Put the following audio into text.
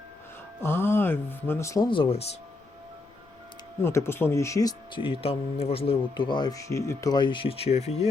А, в мене слон завис. Ну, типу, слон Е6, і там неважливо, тура F6, тура Е6 чи FE.